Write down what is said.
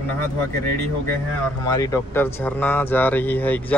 नहा धोआ के रेडी हो गए हैं और हमारी डॉक्टर झरना जा रही है एग्जाम।